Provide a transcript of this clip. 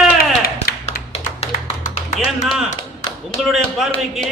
ஏன்னா உங்களுடைய பார்வைக்கு.